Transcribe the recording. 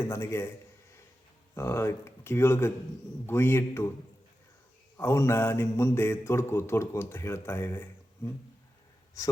ನನಗೆ ಕಿವಿಯೊಳಗೆ ಗುಂಯಿಟ್ಟು ಅವನ್ನ ನಿಮ್ಮ ಮುಂದೆ ತೋಡ್ಕೊ ತೋಡ್ಕೊ ಅಂತ ಹೇಳ್ತಾ ಇವೆ. ಸೊ.